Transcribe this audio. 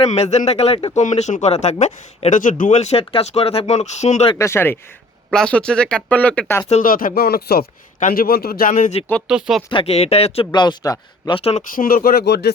Magenta colour একটা combination করা থাকবে। এটা হচ্ছে ডুয়েল শেড কাজ করা থাকবে, অনেক সুন্দর একটা শাড়ি। প্লাস হচ্ছে যে কাঠপাল্লো একটা টার্সেল দেওয়া থাকবে, অনেক সফট। কাঞ্জিভরম তো জানেন যে কত সফট থাকে। এটাই হচ্ছে ব্লাউজটা। ব্লাউজটা অনেক সুন্দর করে গর্জিয়াস।